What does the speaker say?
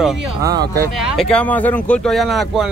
Ah, ok. Es que vamos a hacer un culto allá en la